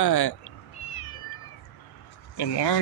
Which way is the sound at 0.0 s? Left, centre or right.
Left.